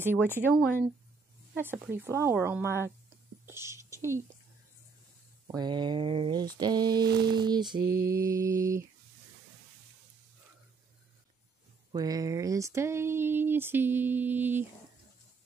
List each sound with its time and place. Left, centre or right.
0.3 s speech: centre
5.5 s speech: centre
7.8 s mantra: right
8.1 s speech: centre
11.9 s speech: centre